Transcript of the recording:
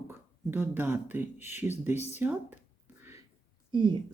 Додати 60 і